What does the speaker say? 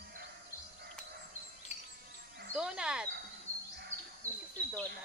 Donut. This is the donut.